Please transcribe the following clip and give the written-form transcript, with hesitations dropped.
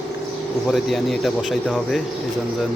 উপরে দিয়ে নিয়ে এটা বসাইতে হবে। এই জন্য।